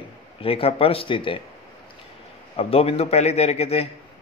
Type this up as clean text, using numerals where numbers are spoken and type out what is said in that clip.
रेखा पर स्थित है। अब दो बिंदु पहले ही दे रखे थे।